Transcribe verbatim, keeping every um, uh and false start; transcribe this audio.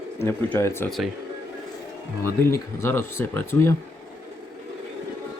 Не включається цей холодильник. Зараз все працює.